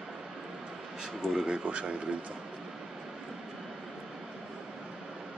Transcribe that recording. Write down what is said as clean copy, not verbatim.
Seguro che cosa hai drento.